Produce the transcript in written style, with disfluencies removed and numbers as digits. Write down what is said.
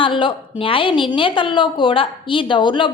న్యాయ నిర్ణేతల్లో కూడా ఈ దౌర్బల్యం.